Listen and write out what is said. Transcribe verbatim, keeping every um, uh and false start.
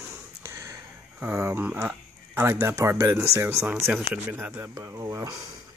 Um, I, I like that part better than Samsung. Samsung should have been had that, but oh well.